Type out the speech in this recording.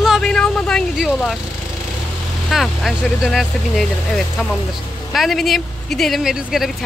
Allah, beni almadan gidiyorlar. Ha, ben şöyle dönerse binebilirim. Evet, tamamdır. Ben de bineyim. Gidelim ve Rüzgar'a bir